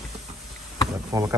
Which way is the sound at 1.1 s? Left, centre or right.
Centre.